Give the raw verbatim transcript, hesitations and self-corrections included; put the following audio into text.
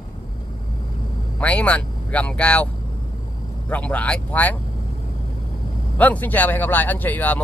Máy mạnh, gầm cao, rộng rãi, thoáng. Vâng, xin chào và hẹn gặp lại anh chị và.